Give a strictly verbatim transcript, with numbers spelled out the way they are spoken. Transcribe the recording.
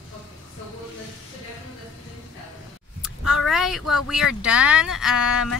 Okay, so we'll, let's, so definitely let's do the Nutella. All right, well, we are done. Um,